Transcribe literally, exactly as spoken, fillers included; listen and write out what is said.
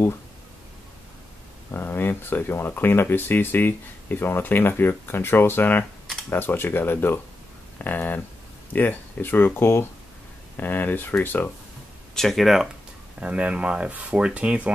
I mean, so if you wanna clean up your C C, if you wanna clean up your control center, that's what you gotta do. And yeah, it's real cool and it's free, so check it out. And then my fourteenth one.